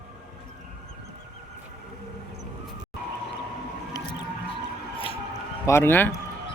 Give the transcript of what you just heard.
பாருங்கள்.